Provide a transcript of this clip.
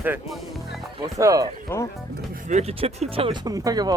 머사. 어? 너 왜 이렇게 채팅창을 존나게 봐?